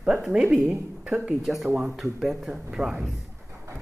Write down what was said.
But maybe Turkey just want to better price.